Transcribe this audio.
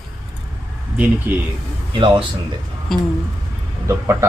దీనికి ఇలా వస్తుంది దుప్పట్టా.